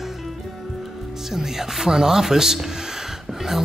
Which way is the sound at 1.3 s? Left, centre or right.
Centre.